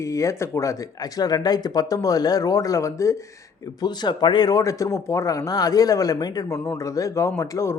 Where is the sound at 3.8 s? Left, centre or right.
Left.